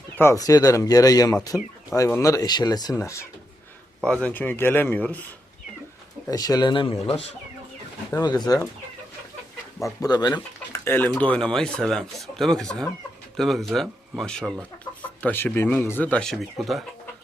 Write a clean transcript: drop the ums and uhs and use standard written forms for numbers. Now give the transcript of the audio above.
Tavsiye ederim, yere yem atın. Hayvanlar eşelesinler. Bazen çünkü gelemiyoruz. Eşelenemiyorlar. Değil mi kızım? Bak bu da benim elimde oynamayı seven kızım. Değil mi kızım? Değil mi kızım? Maşallah. Taşı bimin kızı, taşı bik bu da.